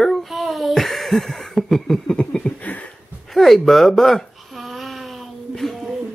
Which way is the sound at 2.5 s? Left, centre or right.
Left.